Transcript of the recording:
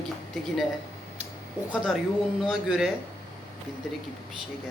Gitti yine. O kadar yoğunluğa göre bildiri gibi bir şey geldi.